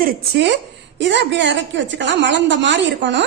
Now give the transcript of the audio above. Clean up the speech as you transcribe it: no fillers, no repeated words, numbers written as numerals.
இதை அப்படியே இறக்கி வச்சுக்கலாம். மலர்ந்த மாதிரி இருக்கணும்.